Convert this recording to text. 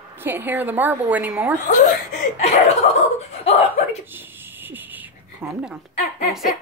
Can't hear the marble anymore. At all. Oh my gosh. Shh, calm down. Let me see.